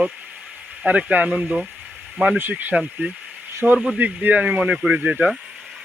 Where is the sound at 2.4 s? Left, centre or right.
Right.